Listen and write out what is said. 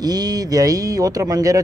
Y de ahí otra manguera.